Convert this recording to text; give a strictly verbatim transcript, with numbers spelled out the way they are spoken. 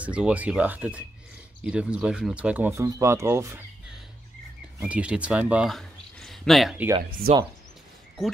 Dass ihr sowas hier beachtet. Hier dürfen zum Beispiel nur zwei Komma fünf Bar drauf. Und hier steht zwei Bar. Naja, egal. So. Gut.